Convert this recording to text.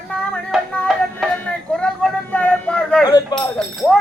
மணிவண்ணா என்று என்னை குரல் கொடுத்து அழைப்பார்கள். அழைப்பார்கள்.